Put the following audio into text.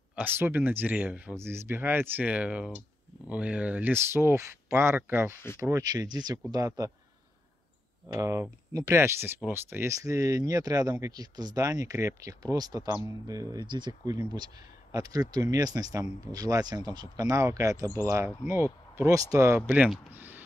Особенно деревьев. Вот избегайте лесов, парков и прочее. Идите куда-то, ну, прячьтесь просто. Если нет рядом каких-то зданий крепких, просто там идите в какую-нибудь открытую местность, там желательно, там, чтобы канава какая-то была. Ну, просто, блин.